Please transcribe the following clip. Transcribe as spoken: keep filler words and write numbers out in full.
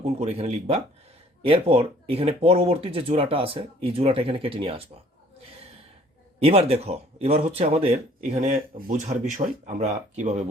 গুণ করে এখানে লিখবা। এরপর এখানে পরবর্তী যে জোড়াটা আছে, এই জোড়াটা এখানে কেটে নিয়ে আসবা। এবার দেখো, এবার হচ্ছে আমাদের এখানে বোঝার বিষয়, আমরা কিভাবে।